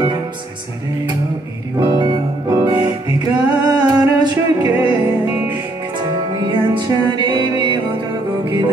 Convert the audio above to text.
쌀쌀해요. 이리 와요. 내가 안아줄게. 그댈 위한 자리 비워두고.